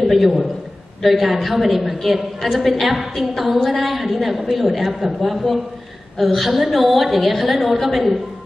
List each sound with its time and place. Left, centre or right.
0.0 s a man's voice: centre